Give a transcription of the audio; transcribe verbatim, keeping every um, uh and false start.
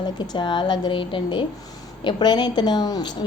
వాళ్ళకి చాలా గ్రేట్ అండి. ఎప్పుడైనా ఇతను.